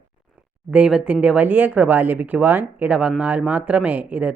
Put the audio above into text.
ദൈവത്തിന്റെ വലിയ കൃപ ലഭിക്കുവാൻ ഇടവന്നാൽ മാത്രമേ ഇത്.